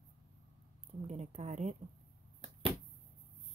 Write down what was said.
So I'm gonna cut it.